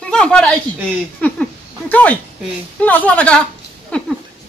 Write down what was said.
Zan fara aiki. Kawai. Ina zuwa naga.